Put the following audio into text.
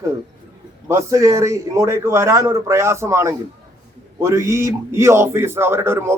Bus കയറി ഇങ്ങോട്ടേക്ക് വരാൻ ഒരു പ്രയാസമാണെങ്കിൽ ഒരു ഈ ഓഫീസ് അവരുടെ ഒരു.